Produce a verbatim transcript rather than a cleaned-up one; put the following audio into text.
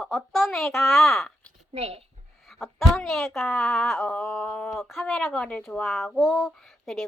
어떤 애가 네. 어떤 애가 어, 카메라걸을 좋아하고 그리고.